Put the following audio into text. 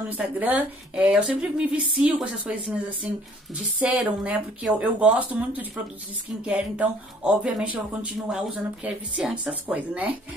No Instagram, eu sempre me vicio com essas coisinhas assim de sérum, né? Porque eu gosto muito de produtos de skincare, então obviamente eu vou continuar usando porque é viciante essas coisas, né?